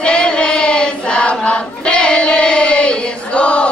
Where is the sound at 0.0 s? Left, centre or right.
Centre.